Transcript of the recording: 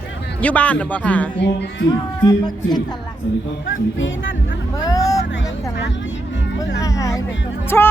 อยู่บ้านน่ะบ่ค่ะ One, two, two, two. สวัสดีครับ สวัสดีครับ เบิ่งจังละเบิ่งอาหาร โช